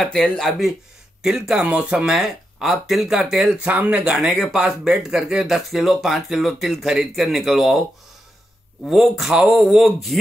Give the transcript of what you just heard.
तेल, अभी तिल का मौसम है, आप तिल का तेल सामने गाने के पास बैठ करके 10 किलो 5 किलो तिल खरीद कर निकलवाओ, वो खाओ, वो घी।